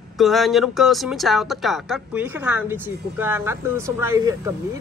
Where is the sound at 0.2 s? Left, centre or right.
Centre.